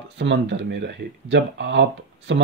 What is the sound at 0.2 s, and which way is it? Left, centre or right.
Speech, right.